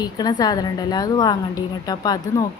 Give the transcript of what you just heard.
സാധനം ഉണ്ടല്ലോ, അത് വാങ്ങണ്ടീന് കേട്ടോ. അപ്പോൾ അത് നോക്കി.